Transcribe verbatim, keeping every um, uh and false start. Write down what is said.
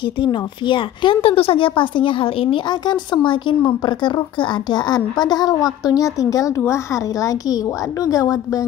Menyakiti Novia. Dan tentu saja pastinya hal ini akan semakin memperkeruh keadaan. Padahal waktunya tinggal dua hari lagi. Waduh, gawat banget.